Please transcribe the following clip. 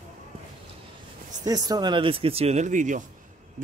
Stesso nella descrizione del video.